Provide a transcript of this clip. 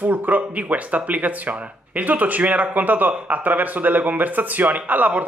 Fulcro di questa applicazione. Il tutto ci viene raccontato attraverso delle conversazioni alla portata.